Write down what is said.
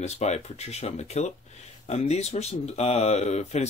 This by Patricia McKillip. These were some fantasy